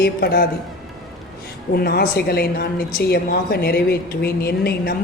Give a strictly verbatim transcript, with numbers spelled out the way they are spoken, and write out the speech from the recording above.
படாதே. உன் ஆசைகளை நான் நிச்சயமாக நிறைவேற்றுவேன். என்னை நம்.